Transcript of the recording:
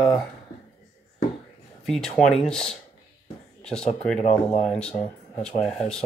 V20s. Just upgraded all the lines, so that's why I have so